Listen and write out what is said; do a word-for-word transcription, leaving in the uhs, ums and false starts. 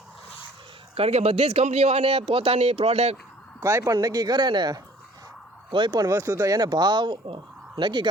કારણ કે બધી જ કંપનીઓને પોતાની પ્રોડક્ટ કાંઈ પણ નક્કી કરે ને કોઈ પણ વસ્તુ, તો એને ભાવ નક્કી.